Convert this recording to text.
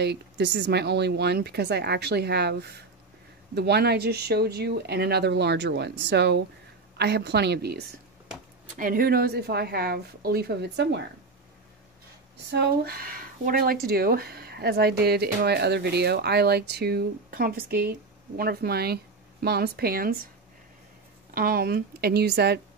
Like, this is my only one because I actually have the one I just showed you and another larger one. So I have plenty of these. And who knows if I have a leaf of it somewhere. So what I like to do, as I did in my other video, I like to confiscate one of my mom's pans and use that.